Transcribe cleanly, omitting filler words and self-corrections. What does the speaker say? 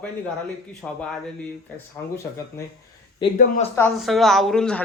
घराला इतकी शोभा आलेली, काही सांगू शकत नाही. एकदम मस्त असं सगळं आवरून झालं.